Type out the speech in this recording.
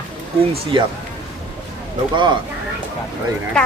กุ้งเสียบ แล้วก็อะไรอีกนะ